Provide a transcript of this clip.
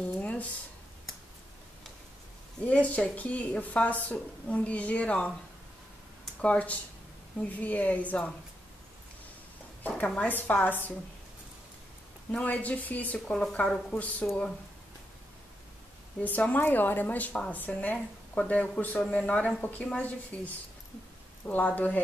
E este aqui eu faço um ligeiro, ó, corte em viés, ó. Fica mais fácil. Não é difícil colocar o cursor. Esse é o maior, é mais fácil, né? Quando é o cursor menor é um pouquinho mais difícil. O lado